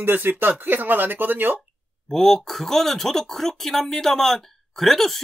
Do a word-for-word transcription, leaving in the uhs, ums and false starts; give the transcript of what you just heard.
드레스를 입던 크게 상관 안 했거든요. 뭐 그거는 저도 그렇긴 합니다만 그래도.